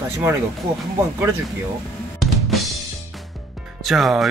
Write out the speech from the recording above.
다시마를 넣고 한번 끓여줄게요. 자,